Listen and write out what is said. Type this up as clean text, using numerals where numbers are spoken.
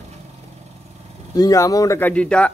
நீங்கள் அமௌண்ட்டை கட்டிட்டா.